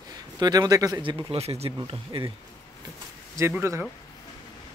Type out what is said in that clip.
তো এটার মধ্যে একটা জেড ব্লু খোলা আছে, জেড ব্লুটা, এই জেড ব্লুটা দেখাও।